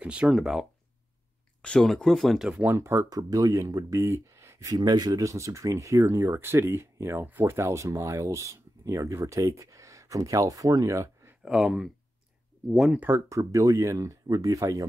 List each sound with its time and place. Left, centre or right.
0.0 s speech: centre
1.6 s speech: centre
2.6 s speech: right
3.1 s speech: right
5.2 s speech: right
11.4 s speech: centre
13.3 s speech: right